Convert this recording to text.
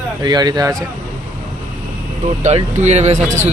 এই গাড়িতে আছে। টোটাল 2 এর বেস আছে শুধু।